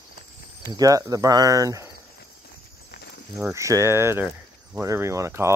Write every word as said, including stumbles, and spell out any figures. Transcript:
We got the barn or shed or whatever you want to call